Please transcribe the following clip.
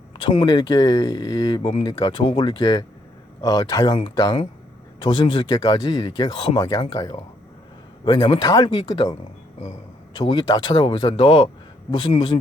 청문회 이렇게 뭡니까, 조국을 이렇게 자유한국당 조심스럽게까지 이렇게 험하게 안 까요. 왜냐면 다 알고 있거든. 조국이 딱 쳐다보면서 너 무슨 무슨.